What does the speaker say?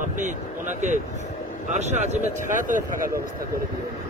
আপনি ওনাকে আরশে আজিমের ছায়াতলে থাকার ব্যবস্থা করে দিবেন।